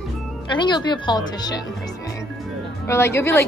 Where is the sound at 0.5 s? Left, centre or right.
Centre.